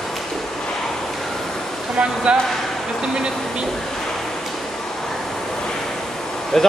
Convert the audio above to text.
Come on, Lisa. 15 minutes to me.